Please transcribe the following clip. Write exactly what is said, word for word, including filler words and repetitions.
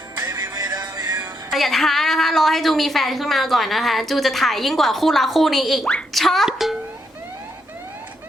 อย่าท้านะคะ รอให้จูมีแฟนขึ้นมาก่อนนะคะ จูจะถ่ายยิ่งกว่าคู่รักคู่นี้อีกชอบ